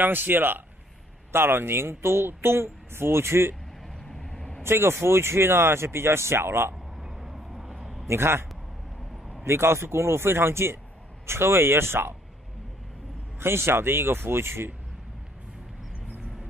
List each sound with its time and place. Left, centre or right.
0.0 s speech: right
1.3 s speech: right
3.8 s vehicle: centre
4.6 s speech: right
7.0 s vehicle: centre
8.1 s speech: right
13.4 s speech: right